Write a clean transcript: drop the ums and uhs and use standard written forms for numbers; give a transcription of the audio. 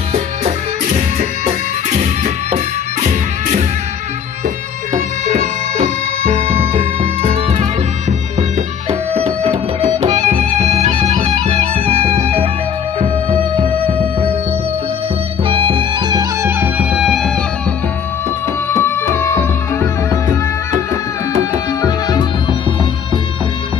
(no speech)